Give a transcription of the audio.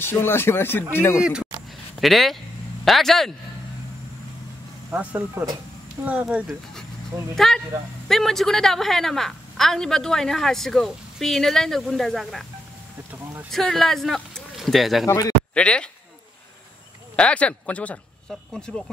इसिबां लाजिबा एसे गिनांगौ। Ready action. आसोलफोर लागायदो। थाद बे मोनसेखौनो दाबो हाया नामा? आंनिबा दहायनो हासिगौ। बेनोलायनो गुन्दा जाग्रा। सोर लाजिना। दे जागोन। Ready action. खनसेबाव सार। सार खनसेबाव।